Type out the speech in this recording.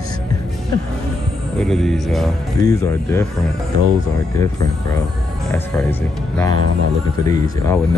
What are these, y'all? These are different. Those are different, bro. That's crazy. Nah, I'm not looking for these. I would